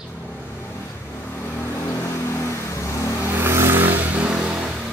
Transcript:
(no speech)